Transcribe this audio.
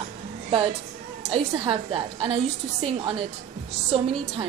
But I used to have that, and I used to sing on it so many times.